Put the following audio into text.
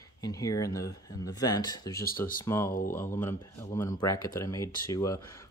In here in the vent, there's just a small aluminum bracket that I made to